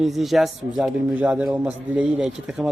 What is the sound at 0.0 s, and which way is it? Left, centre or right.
A man's voice, centre.